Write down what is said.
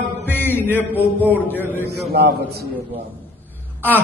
Bine, popor de legământ. Slavă ție, Doamne!